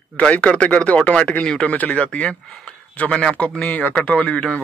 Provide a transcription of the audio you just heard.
Drive करते करते automatically neutral में चली जाती है, जो मैंने आपको अपनी कटरा वाली वीडियो में।